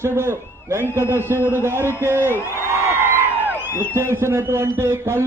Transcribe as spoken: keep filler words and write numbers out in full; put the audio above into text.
వెంకట శివుడు గారికి, ఇచ్చేసినటువంటి కళ్ళు.